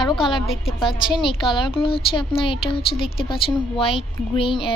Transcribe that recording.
আরও কালার দেখতে পাচ্ছেন। এই কালারগুলো হচ্ছে আপনার, এটা হচ্ছে দেখতে পাচ্ছেন হোয়াইট, গ্রিন।